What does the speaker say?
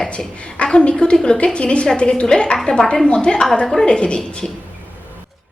এখন নিকুতিগুলোকে চিনি শিরা থেকে তুলে একটা বাটির মধ্যে আলাদা করে রেখে দিচ্ছি।